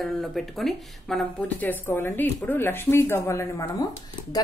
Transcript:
పెట్టుకొని మనం పూజ చేసుకోవాలండి. ఇప్పుడు లక్ష్మీ గవ్వలని మనము